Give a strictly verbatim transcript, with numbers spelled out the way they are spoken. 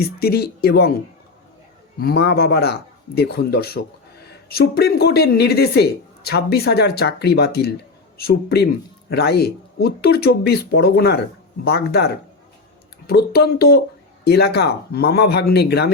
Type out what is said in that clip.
স্ত্রী এবং মা বাবারা। দেখুন দর্শক, সুপ্রিম কোর্টের নির্দেশে ছাব্বিশ হাজার চাকরি বাতিল। সুপ্রিম রায়ে উত্তর চব্বিশ পরগনার বাগদার প্রত্যন্ত এলাকা মামা ভাগ্নে গ্রামে।